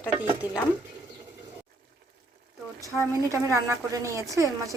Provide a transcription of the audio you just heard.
দিয়ে দিলাম। তো 6 মিনিট আমি রান্না করে নিয়েছি। এর মাঝে।